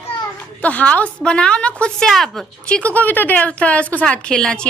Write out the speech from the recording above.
तो हाउस बनाओ ना खुद से आप। चीकू को भी तो थोड़ा उसको साथ खेलना चाहिए।